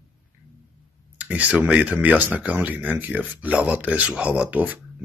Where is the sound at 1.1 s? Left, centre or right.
Right.